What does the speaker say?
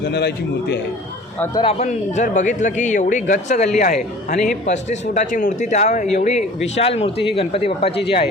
गणरायाची मूर्ती आहे. तर आपण जर बघितलं की एवढी गच्च गल्ली आहे आणि ही 35 फुटाची मूर्ती, त्या एवढी विशाल मूर्ती ही गणपती बाप्पाची जी आहे.